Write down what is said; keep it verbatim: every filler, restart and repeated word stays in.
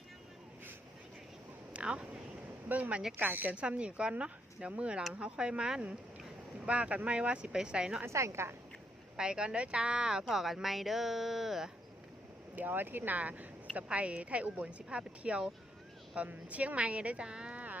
เอา เบิ่งบรรยากาศกันซ้ำนี่ก่อนเนาะเดี๋ยวมื้อหลังเขาค่อยมา ว่ากันไหมว่าสิไปไสเนาะอันสั่นกะ ไปก่อนเด้อจ้าพอกันไหมเด้อ เดี๋ยวอาทิตย์หน้าสะใภ้ไทยอุบลสิพาไปเที่ยว เชียงใหม่เด้อจ้า